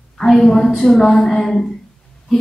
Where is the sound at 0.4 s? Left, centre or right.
Centre.